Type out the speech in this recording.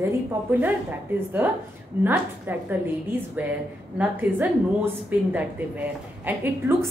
Very popular, that is the nath that the ladies wear. Nath is a nose pin that they wear, and it looks